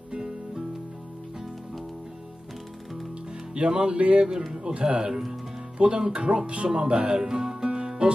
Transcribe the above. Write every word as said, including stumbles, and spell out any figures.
Ja, man lever och tär på den kropp som man bär. Och